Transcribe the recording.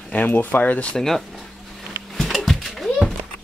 And we'll fire this thing up.